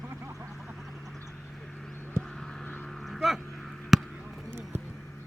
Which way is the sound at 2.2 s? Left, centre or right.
Right.